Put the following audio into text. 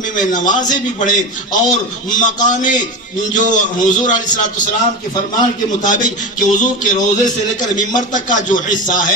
में नमाजें भी पढ़े और मकामे जो हुज़ूर अलैहिस्सलाम के फरमान के मुताबिक कि हुज़ूर के रोज़े से लेकर मिंबर तक का जो हिस्सा है।